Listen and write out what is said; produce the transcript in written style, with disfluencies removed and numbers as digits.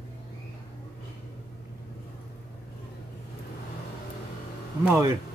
Vamos a ver.